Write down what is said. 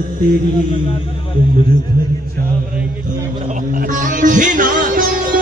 तेरी उम्र भर चाहता हूँ। हे नाथ।